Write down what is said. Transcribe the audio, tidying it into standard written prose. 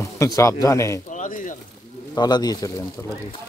সাবধানে, তলা দিয়ে চলে যান, তলা দিয়ে।